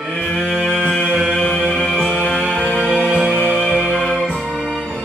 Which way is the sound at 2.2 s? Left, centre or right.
Centre.